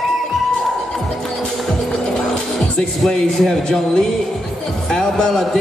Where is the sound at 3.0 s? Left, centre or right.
Centre.